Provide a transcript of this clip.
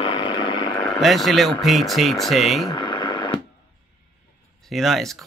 There's your little PTT. See that? It's